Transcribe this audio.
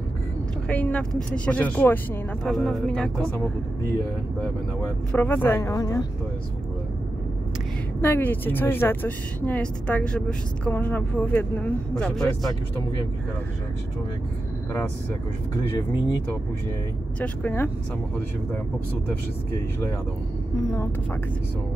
Trochę inna w tym sensie, że jest głośniej na pewno w miniaku. Tamten samochód bije BMW na łeb. W prowadzeniu, nie? Fajne, Tak, to jest w ogóle. No jak widzicie, coś za inny świat. coś. Nie jest tak, żeby wszystko można było w jednym zawrzeć. Właśnie to jest tak, już to mówiłem kilka razy, że jak się człowiek raz jakoś wgryzie w mini, to później Ciężko, nie? samochody się wydają popsute wszystkie i źle jadą. No, to fakt. I są